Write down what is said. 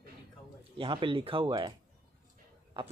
यहाँ पे लिखा हुआ है। आप।